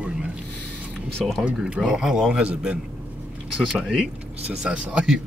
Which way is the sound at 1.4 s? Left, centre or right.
Centre.